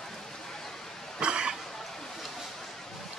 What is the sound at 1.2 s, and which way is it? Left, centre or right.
Cough, right.